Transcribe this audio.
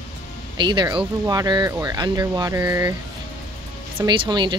I either overwater or underwater. Somebody told me